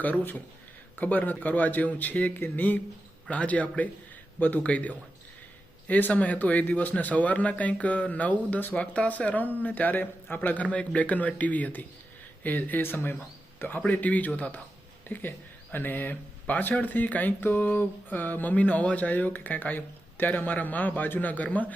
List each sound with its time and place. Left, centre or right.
0.0 s a man's voice: left
15.1 s a man's voice: left